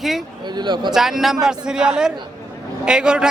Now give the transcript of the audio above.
কি 4 নাম্বার সিরিয়ালের এই গরুটা।